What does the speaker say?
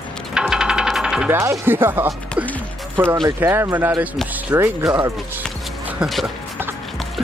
Damn. Put on the camera, now they some straight garbage.